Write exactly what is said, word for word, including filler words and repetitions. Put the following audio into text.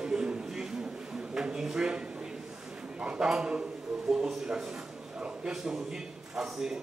Politique, on pouvait entendre vos postulations. Alors, qu'est-ce que vous dites à ces